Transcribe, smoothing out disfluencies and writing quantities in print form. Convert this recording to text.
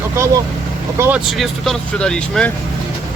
Około 30 ton sprzedaliśmy.